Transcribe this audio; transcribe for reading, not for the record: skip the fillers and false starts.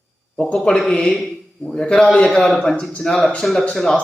ఒక్కొక్కడికి ఎకరాలు ఎకరాలు పంచిచ్చిన, లక్షలు లక్షలు.